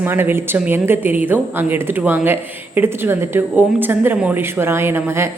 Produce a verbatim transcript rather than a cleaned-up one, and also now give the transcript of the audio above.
வெளிச்சம் எங்கே தெரியுதோ அங்கே எடுத்துகிட்டு வாங்க. எடுத்துகிட்டு வந்துட்டு ஓம் சந்திரமௌலீஸ்வராய நமக.